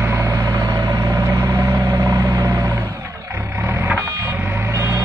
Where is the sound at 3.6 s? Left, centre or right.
Right.